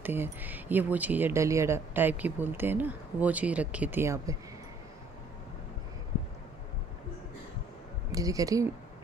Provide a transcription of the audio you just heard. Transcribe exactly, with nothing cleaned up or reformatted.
हैं। ये वो चीज़ है डलिया टाइप की बोलते हैं ना, वो चीज़ रखी थी यहाँ पे। दीदी कह रही।